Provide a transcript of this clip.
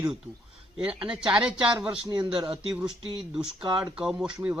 ઋતુ. અને ચારે ચાર વર્ષની અંદર અતિવૃષ્ટિ, દુષ્કાળ, કમોસમી.